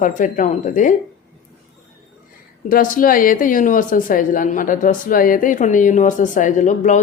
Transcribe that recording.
పర్ఫెక్ట్గా ఉంటుంది. డ్రెస్సులు అవి అయితే యూనివర్సల్ సైజులు అనమాట. డ్రెస్సులు అవి అయితే కొన్ని యూనివర్సల్ సైజులు. బ్లౌజ్.